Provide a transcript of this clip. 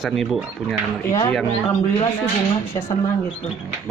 Ibu punya anak Ya, Iki yang alhamdulillah sih bunga, saya senang gitu.